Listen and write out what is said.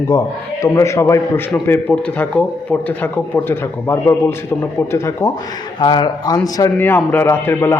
গ। তোমরা সবাই প্রশ্ন পেয়ে পড়তে থাকো, পড়তে থাকো, পড়তে থাকো। বারবার বলছি, তোমরা পড়তে থাকো। আর আনসার নিয়ে আমরা রাতের বেলা।